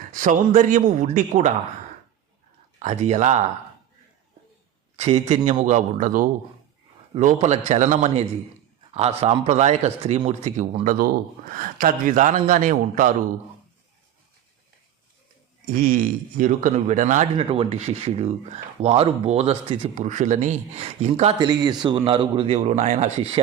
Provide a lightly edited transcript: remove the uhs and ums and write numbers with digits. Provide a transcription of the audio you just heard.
సౌందర్యము ఉండి కూడా అది ఎలా చైతన్యముగా ఉండదో, లోపల చలనమనేది ఆ సాంప్రదాయక స్త్రీమూర్తికి ఉండదో, తద్విధానంగానే ఉంటారు. ఈ ఎరుకను విడనాడినటువంటి శిష్యుడు వారు బోధస్థితి పురుషులని ఇంకా తెలియజేస్తూ ఉన్నారు గురుదేవులు. నాయన శిష్య.